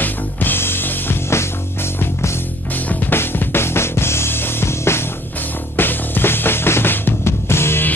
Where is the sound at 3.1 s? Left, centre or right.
Left.